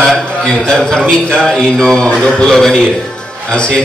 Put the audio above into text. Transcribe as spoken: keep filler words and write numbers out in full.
Está enfermita y no, no pudo venir. Así es.